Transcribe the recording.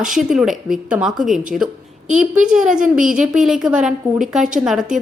ഭാഷ്യത്തിലൂടെ വ്യക്തമാക്കുകയും ചെയ്തു. EP Jayarajan BJPയിലേക്ക് വരാൻ കൂടിക്കാഴ്ച നടത്തിയത്.